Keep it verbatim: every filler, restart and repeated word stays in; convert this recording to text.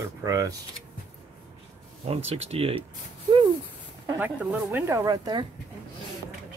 Price one sixty-eight. Woo! I like the little window right there.